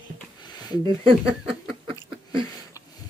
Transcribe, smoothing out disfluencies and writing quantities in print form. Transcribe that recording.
Hindi na.